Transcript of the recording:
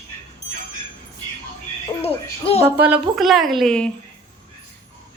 बाप्पाला भूक लागली.